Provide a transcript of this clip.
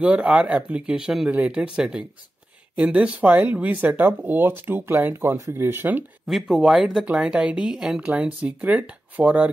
Our application related settings. In this file, we set up OAuth2 client configuration. We provide the client ID and client secret for our